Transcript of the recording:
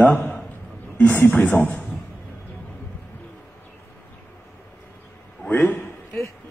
Ici présente. Oui.